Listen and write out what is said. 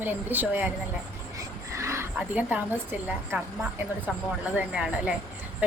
എന്തൊരു ഷോ ആയിരുന്നല്ലേ. അധികം താമസിച്ചില്ല, കർമ്മ എന്നൊരു സംഭവം ഉള്ളത് തന്നെയാണ് അല്ലേ.